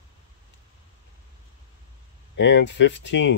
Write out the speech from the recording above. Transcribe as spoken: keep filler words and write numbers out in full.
And fifteen.